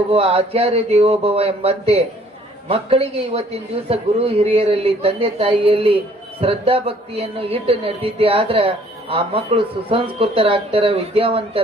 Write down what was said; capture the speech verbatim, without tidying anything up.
ಆಚಾರ್ಯ ದೇವೋಭವ ಎಂಬಂತೆ ಮಕ್ಕಳಿಗೆ ಇವತ್ತಿನ ದಿವಸ ಗುರು ಹಿರಿಯರಲ್ಲಿ, ತಂದೆ ತಾಯಿಯಲ್ಲಿ ಶ್ರದ್ಧಾ ಭಕ್ತಿಯನ್ನು ಇಟ್ಟು ನಡೆದಿದ್ದೆ ಆದ್ರೆ ಆ ಮಕ್ಕಳು ಸುಸಂಸ್ಕೃತರಾಗ್ತಾರೆ, ವಿದ್ಯಾವಂತರ.